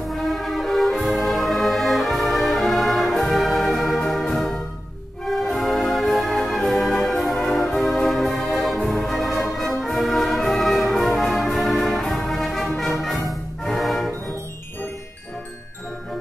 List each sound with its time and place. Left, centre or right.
0.1 s brass instrument: centre
4.1 s music: centre